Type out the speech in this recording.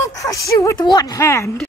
I'll crush you with one hand.